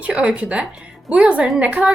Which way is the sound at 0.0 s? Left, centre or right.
Centre.